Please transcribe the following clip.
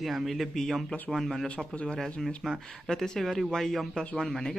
हामीले भिएम plus one भनेर suppose गरेका छौँ यसमा। र त्यसै गरी वाइएम प्लस वान भनेको।